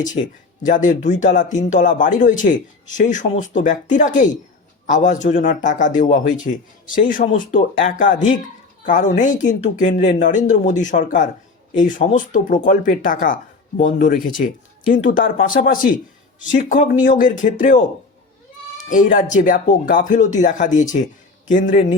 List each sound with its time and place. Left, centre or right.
0.6 s speech: left
18.9 s speech: left